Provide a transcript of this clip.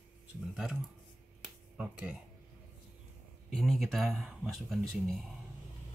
Sebentar. Oke. Ini kita masukkan di sini.